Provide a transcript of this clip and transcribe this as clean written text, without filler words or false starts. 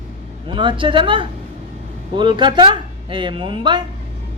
মনে হচ্ছে যেন কলকাতা, মুম্বাই।